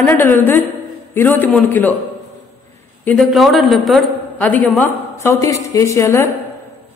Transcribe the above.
12லிருந்து 23 kilo. இந்த clouded leopard அதிகமாக south east ஏசியால.